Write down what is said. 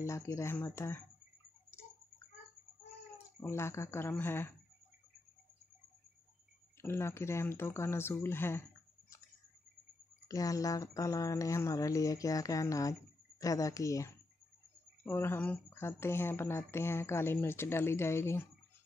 अल्लाह की रहमत है, अल्लाह का करम है, अल्लाह की रहमतों का नज़ूल है कि अल्लाह ताला ने हमारे लिए क्या क्या अनाज पैदा किए और हम खाते हैं, बनाते हैं। काली मिर्च डाली जाएगी।